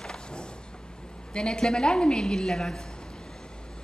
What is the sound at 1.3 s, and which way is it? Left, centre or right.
A woman's voice, centre.